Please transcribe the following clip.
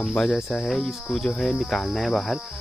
खम्बा जैसा है, इसको जो है निकालना है बाहर।